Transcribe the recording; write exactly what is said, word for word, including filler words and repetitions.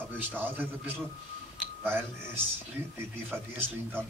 Aber es dauert halt ein bisschen, weil es, die D V Ds liegen dann.